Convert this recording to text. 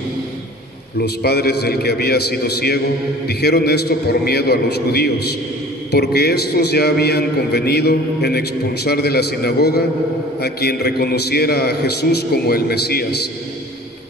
Los padres del que había sido ciego dijeron esto por miedo a los judíos, porque éstos ya habían convenido en expulsar de la sinagoga a quien reconociera a Jesús como el Mesías.